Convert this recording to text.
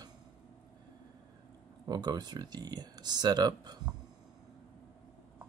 We'll go through the setup.